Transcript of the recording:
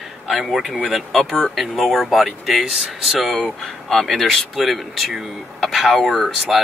I'm working with an upper and lower body days, so and they're split into a power slash